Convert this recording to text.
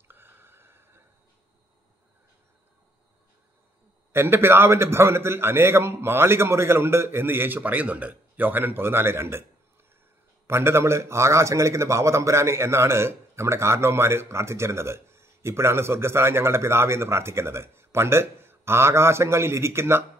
എന്റെ പിതാവിന്റെ ഭവനത്തിൽ അനേകം മാളിക മുറികളുണ്ട് എന്ന് യേശു പറയുന്നുണ്ട്. യോഹന്നാൻ 14:2. പണ്ട് നമ്മൾ ആകാശങ്ങളിക്കുന്ന ഭാവതമ്പുരാനെ എന്നാണ് നമ്മുടെ കാരണവന്മാർ പ്രാർത്ഥിച്ചിരുന്നത്. ഇപ്പോഴാണ് സ്വർഗസ്ഥനായ ഞങ്ങളുടെ പിതാവേ എന്ന് പ്രാർത്ഥിക്കുന്നത്. പണ്ട് ആകാശങ്ങളിലിരിക്കുന്ന